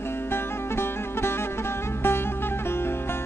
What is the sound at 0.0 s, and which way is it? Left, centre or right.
Music, left.